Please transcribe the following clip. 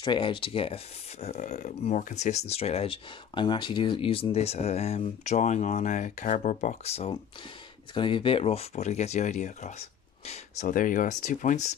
Straight edge to get a more consistent straight edge. I'm actually using this drawing on a cardboard box, so it's going to be a bit rough, but it gets the idea across. So there you go, that's 2 points.